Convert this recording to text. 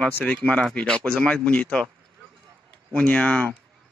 Lá você vê que maravilha, ó, coisa mais bonita, ó. União.